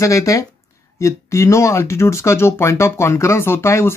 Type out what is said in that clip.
कहते हैं? ये तीनों अल्टीट्यूड्स का जो point of concurrence होता है उसे।